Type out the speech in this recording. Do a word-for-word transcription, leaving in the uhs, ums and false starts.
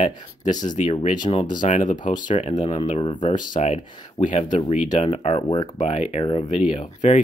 This is the original design of the poster, and then on the reverse side, we have the redone artwork by Arrow Video. Very